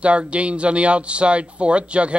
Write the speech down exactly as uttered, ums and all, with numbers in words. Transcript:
Star gains on the outside fourth. Jughead.